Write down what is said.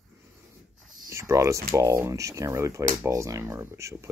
She brought us a ball, and she can't really play with balls anymore, but she'll play.